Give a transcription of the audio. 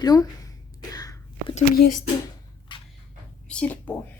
Будемо їсти в Сільпо.